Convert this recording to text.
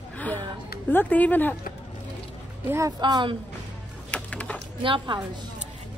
Yeah. Look, they even have nail polish.